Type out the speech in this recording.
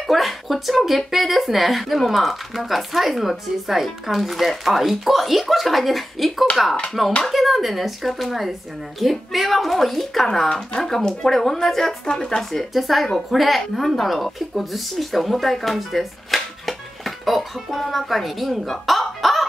これ、こっちも月餅ですね。でもまあ、なんかサイズの小さい感じで。あ、1個しか入ってない。1個か。まあおまけなんでね、仕方ないですよね。月餅はもういいかな。なんかもうこれ同じやつ食べたし。じゃあ最後これ。なんだろう。結構ずっしりした重たい感じです。お、箱の中に瓶が。あ、